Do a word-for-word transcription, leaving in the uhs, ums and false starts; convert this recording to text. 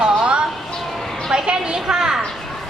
อ ไว้แค่นี้ค่ะ